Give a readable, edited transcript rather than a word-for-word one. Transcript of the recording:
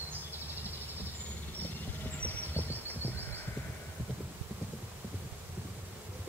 (no speech)